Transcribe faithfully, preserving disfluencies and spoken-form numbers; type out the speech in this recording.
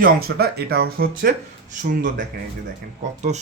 অংশটা, এটা হচ্ছে সুন্দর। দেখেন, এই যে দেখেন কত।